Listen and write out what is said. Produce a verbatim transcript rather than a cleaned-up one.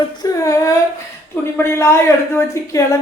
துணிமணியெல்லாம் எடுத்து வச்சு கிளம்பி.